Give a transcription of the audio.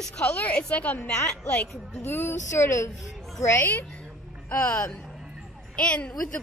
This color, it's like a matte, like blue sort of gray. And with the